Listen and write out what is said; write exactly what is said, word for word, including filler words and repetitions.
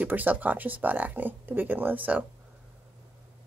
Super self-conscious about acne to begin with, so.